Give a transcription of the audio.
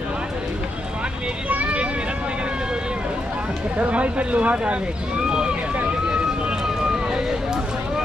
चल भाई फिर लोहा डाले।